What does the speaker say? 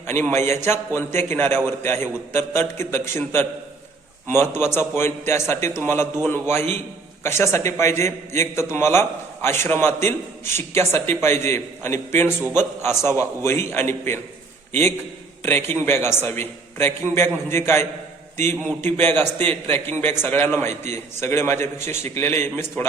आणि मैयाच्या कोणत्या किनाऱ्यावरती आहे, उत्तर तट की दक्षिण तट? महत्वाचा पॉइंट. त्यासाठी तुम्हाला दोन वही कशासाठी पाहिजे? एक तर तुम्हाला आश्रमातील शिक्क्यासाठी पाहिजे आणि पेन सोबत असावा, वही आणि पेन. एक ट्रॅकिंग बॅग असावी. ट्रॅकिंग बॅग म्हणजे काय? ती मोठी बॅग असते. ट्रॅकिंग बॅग सगळ्यांना माहिती आहे, सगळे माझ्यापेक्षा शिकलेले आहे, मीच थोडा.